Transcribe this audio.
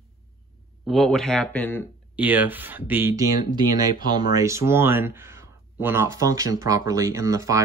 What would happen if the DNA polymerase 1 will not function properly in the 5'